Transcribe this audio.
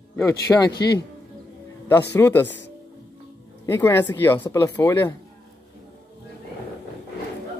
Meu tchan aqui das frutas. Quem conhece aqui, ó, só pela folha.